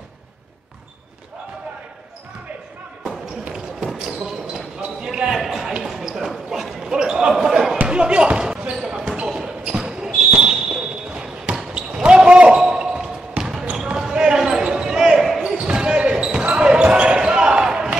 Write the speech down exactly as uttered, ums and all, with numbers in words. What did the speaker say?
Brawo!